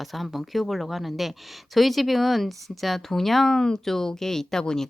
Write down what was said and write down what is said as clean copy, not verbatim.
한번 키워보려고 하는데 저희 집은 진짜 동양 쪽에 있다 보니까.